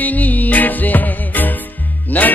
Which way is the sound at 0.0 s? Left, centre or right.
Left.